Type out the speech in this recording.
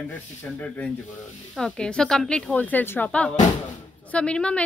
600 range కూడా ఉంది. Okay, so complete wholesale షాపా? So minimum.